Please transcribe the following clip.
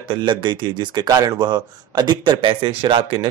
लग गई थी, जिसके कारण वह अधिकतर पैसे शराब के नशे।